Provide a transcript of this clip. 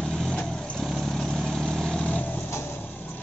(no speech)